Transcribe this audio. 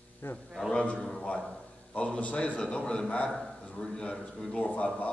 Yeah. Our robes are gonna be white. I was gonna say is that it don't really matter, because we're, you know, it's gonna be glorified bodies.